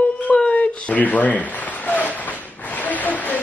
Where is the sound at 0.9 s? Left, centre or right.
Left.